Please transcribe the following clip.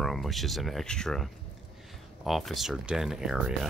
Room, which is an extra officer den area.